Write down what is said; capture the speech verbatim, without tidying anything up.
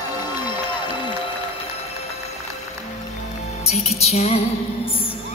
Take a chance.